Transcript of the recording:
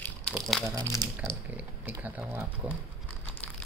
रुको ज़रा, मैं निकाल के दिखाता हूँ आपको।